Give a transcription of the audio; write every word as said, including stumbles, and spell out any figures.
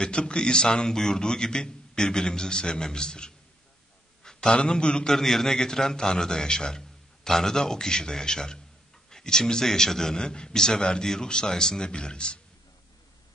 Ve tıpkı İsa'nın buyurduğu gibi birbirimizi sevmemizdir. Tanrı'nın buyruklarını yerine getiren Tanrı'da yaşar. Tanrı da o kişide yaşar. İçimizde yaşadığını bize verdiği ruh sayesinde biliriz.